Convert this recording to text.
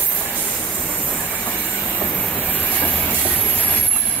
(no speech)